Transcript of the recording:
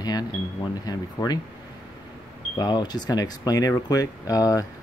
Hand and one hand recording. But I'll just kind of explain it real quick.